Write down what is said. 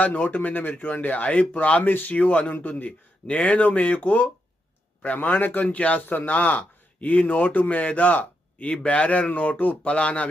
Note మీద మీరు చూడండి, I promise you అని ఉంటుంది. నేను మీకు ప్రమాణకం చేస్తున్నా, ఈ నోటు మీద, ఈ బ్యారర్ నోటు ఫలానా.